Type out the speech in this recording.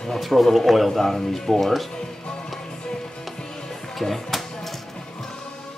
I'll throw a little oil down in these bores. Okay.